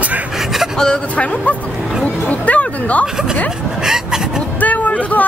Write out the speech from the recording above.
아, 내가 잘못 봤어. 롯데월드인가? 그게? 롯데월드도.